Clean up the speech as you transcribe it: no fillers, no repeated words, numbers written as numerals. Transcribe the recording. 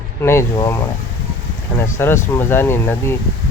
નહીં જોવા મળે. અને સરસ મજાની નદી.